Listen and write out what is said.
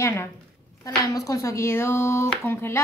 Esta la hemos conseguido congelada.